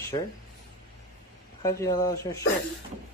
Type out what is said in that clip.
Shirt? How'd you know that was your shirt?